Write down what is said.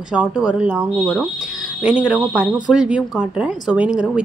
ஷார்ட்டும் வரும், லாங்கும் வரும். வேணுங்கிறவங்க பாருங்கள், ஃபுல் வியூ காட்டுறேன். ஸோ வேணுங்கிறவங்க.